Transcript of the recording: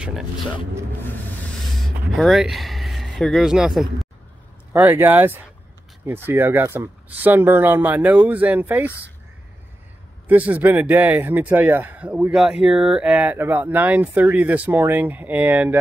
It. So, all right, here goes nothing. All right, guys, you can see I've got some sunburn on my nose and face. This has been a day, let me tell you. We got here at about 9:30 this morning, and